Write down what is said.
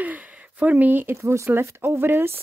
For me, it was leftovers.